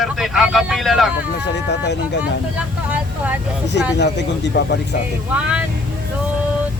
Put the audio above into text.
Akapila lang. Pag nagsalita tayo ng ganan, Alto lang to, alto ha. Isipin natin kung di babalik sa atin. One, two,